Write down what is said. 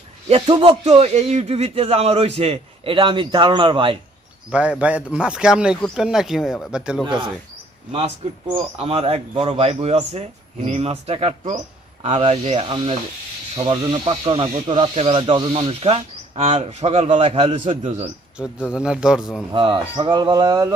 এত ভক্ত এই ইউটিউবেতে যে আমার রয়েছে, এটা আমি ধারণার ভাই। ভাই ভাই, মাছ কি আপনি করতেন নাকি বাচ্চা লোক আছে? মাছ কাটবো, আমার এক বড় ভাই বই আছে, হিনি মাছটা কাটবো। আর এই যে আপনার সবার জন্য পাক করা লাগবো তো, রাত্রেবেলা 10 জন মানুষ খায়, আর সকালবেলায় খাইলো 14 জন। 14 জন আর 10 জন। হ্যাঁ, সকালবেলায় হলো।